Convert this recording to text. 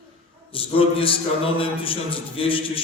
Zgodnie z kanonem 1200.